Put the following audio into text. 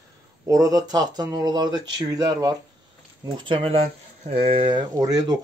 Orada tahtanın oralarda çiviler var. Muhtemelen oraya